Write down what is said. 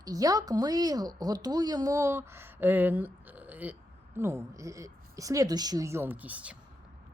Як ми готуємо ну, слідущу ємкість?